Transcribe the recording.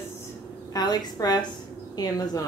AliExpress, Amazon.